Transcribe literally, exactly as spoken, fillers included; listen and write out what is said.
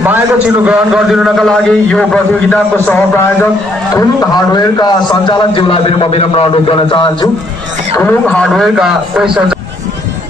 मायाको चिन्ह ग्रहण गरिदिनुका लागि यो प्रतियोगिताको सहप्रायोजक थुलुङ हार्डवेयरका सञ्चालकज्यूलाई पनि म विनम्र अनुरोध गर्न चाहन्छु। थुलुङ हार्डवेयरका कोही।